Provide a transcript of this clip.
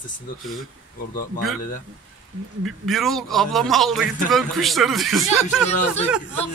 Sitesinde oturuyorduk. Orada mahallede. Bir oğlum ablamı aldı gitti, ben kuşları diyorsun. Kuşları aldık.